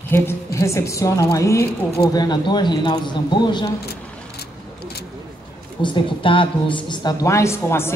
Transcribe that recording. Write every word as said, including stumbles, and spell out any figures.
Recepcionam aí o governador Reinaldo Azambuja, os deputados estaduais com a